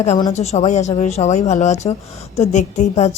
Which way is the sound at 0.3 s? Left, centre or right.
Left.